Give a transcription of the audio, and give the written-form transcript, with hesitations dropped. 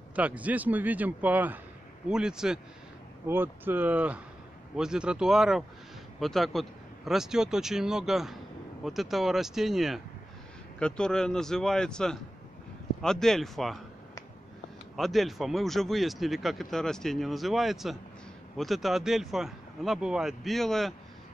Так, здесь мы видим по улице, вот возле тротуаров, вот так вот растет очень много вот этого растения, которое называется адельфа. Адельфа. Мы уже выяснили, как это растение называется. Вот эта адельфа, она бывает белая.